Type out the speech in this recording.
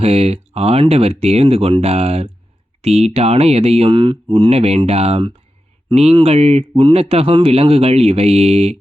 ஆண்டவர் தேர்ந்து கொண்டார். தீட்டான எதையும் உண்ண வேண்டாம். நீங்கள் உண்ணத்தகும் விலங்குகள் இவையே.